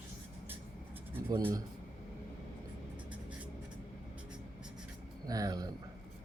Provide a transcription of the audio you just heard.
บน ล่างครับ